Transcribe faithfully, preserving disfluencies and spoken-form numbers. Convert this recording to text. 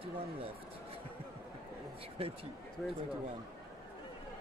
Twenty-one left. twenty, twenty-one.